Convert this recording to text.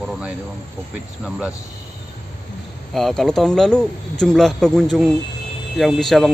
Corona ini, Bang, COVID-19. Kalau tahun lalu jumlah pengunjung yang bisa Bang